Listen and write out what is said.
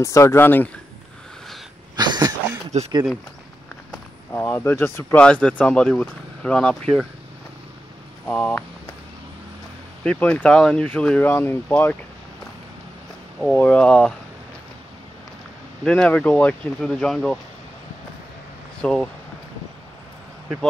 Start running. Just kidding. They're just surprised that somebody would run up here. People in Thailand usually run in park, or they never go like into the jungle. So people